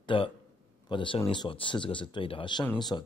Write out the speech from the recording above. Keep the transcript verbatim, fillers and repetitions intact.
的，或者圣灵所赐，这个是对的啊。圣灵所。